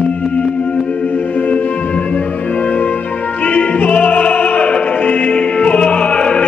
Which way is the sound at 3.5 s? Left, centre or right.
Left.